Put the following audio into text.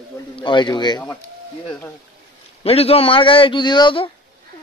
ওইটুকে। মিঠু, তোমার মার গায়ে একটু দিয়ে দাও তো।